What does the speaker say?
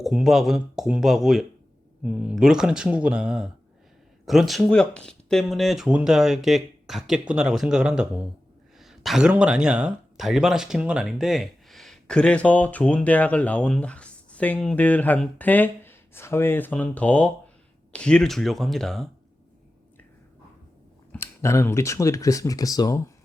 공부하고 공부하고 노력하는 친구구나. 그런 친구였기 때문에 좋은 대학에 갔겠구나라고 생각을 한다고. 다 그런 건 아니야. 다 일반화시키는 건 아닌데, 그래서 좋은 대학을 나온 학생들한테 사회에서는 더 기회를 주려고 합니다. 나는 우리 친구들이 그랬으면 좋겠어.